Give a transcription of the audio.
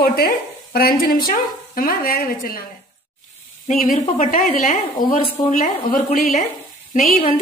போட்டு ஒரு 5 நிமிஷம் நம்ம வேக வச்சிடலாங்க. நீங்க விருப்பப்பட்டா இதுல ஒவ்வொரு ஸ்பூன்ல ஒவ்வொரு குழியில நெய் வந்து.